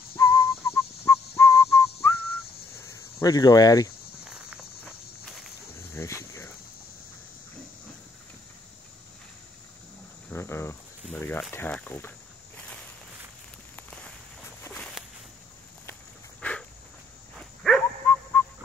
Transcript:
Where'd you go, Addie? There she goes. Uh-oh, somebody got tackled.